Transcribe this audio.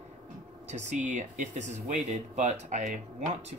to see if this is weighted, but I want to